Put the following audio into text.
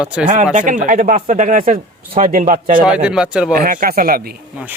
হ্যাঁ দেখেন, এই বাচ্চা দেখেন আছে 6 দিন বাচ্চা, 6 দিন বাচ্চার বয়স। হ্যাঁ, কাঁচা লাভি।